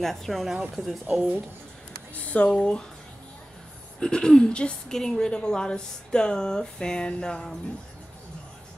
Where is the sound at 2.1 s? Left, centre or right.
Left.